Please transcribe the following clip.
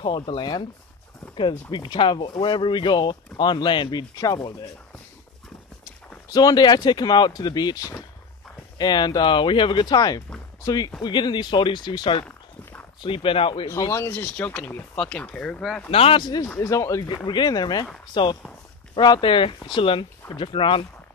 Called the land, because we travel wherever we go on land, we travel there. So one day I take him out to the beach, and we have a good time. So we get in these floaties, we start sleeping out. How long is this joke gonna be? A fucking paragraph? Nah, we're getting there, man. So we're out there chilling, we're drifting around.